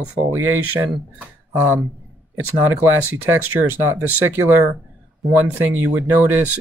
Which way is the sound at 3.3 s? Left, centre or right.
Right.